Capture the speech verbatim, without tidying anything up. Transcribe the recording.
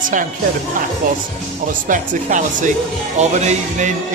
Get a pathos of a spectacality of an evening.